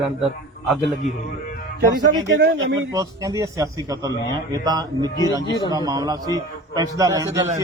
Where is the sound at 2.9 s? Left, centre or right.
Centre.